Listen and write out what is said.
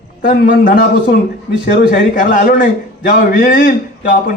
तन मन धनापासून मी शेरोशायरी करायला आलो नाही. जेव्हा वेळ येईल तेव्हा आपण.